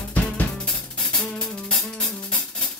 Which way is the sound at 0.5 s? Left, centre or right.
Centre.